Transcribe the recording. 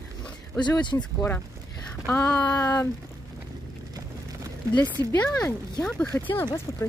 Уже очень скоро. А для себя я бы хотела вас попросить.